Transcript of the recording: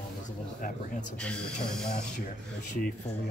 Was a little apprehensive when you returned last year. Is she fully